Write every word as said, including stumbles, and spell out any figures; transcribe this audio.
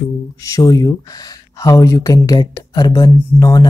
To show you how you can get urban non.